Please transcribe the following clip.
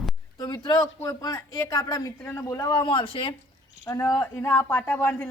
તો મિત્રો, કોઈ પણ એક આપણા મિત્રને બોલાવવામાં આવશે અને એના આ પાટા બાંધી.